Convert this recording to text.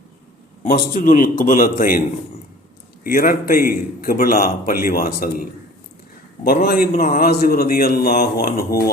மஸ்ஜிதுல் கிப்லத்தைன், இரட்டை கிபிலா பள்ளிவாசல். பர்ரா இப்னு ஆசிப் ரலியல்லாஹு அன்ஹு.